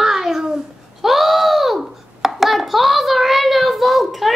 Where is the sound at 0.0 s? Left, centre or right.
Centre.